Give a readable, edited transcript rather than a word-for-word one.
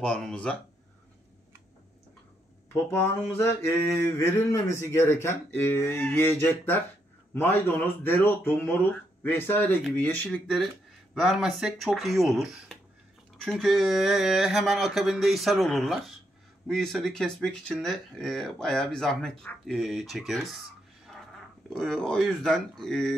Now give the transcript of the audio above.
Papağanımıza. Papağanımıza verilmemesi gereken yiyecekler maydanoz, dereotu, marul vesaire gibi yeşillikleri vermezsek çok iyi olur. Çünkü hemen akabinde ishal olurlar. Bu ishali kesmek için de bayağı bir zahmet çekeriz. O yüzden.